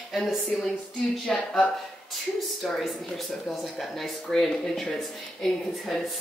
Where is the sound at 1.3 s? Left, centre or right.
Centre.